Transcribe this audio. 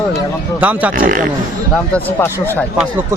এখন তো দাম চাচ্ছেন কেমন? দাম চাচ্ছি 560। 5 লক্ষ।